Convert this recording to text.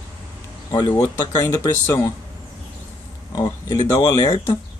Olha, o outro tá caindo a pressão, ó. Ó, ele dá o alerta.